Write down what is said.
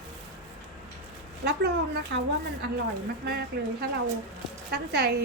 รับรองนะคะว่ามันอร่อยมากๆเลย ถ้าเราตั้งใจ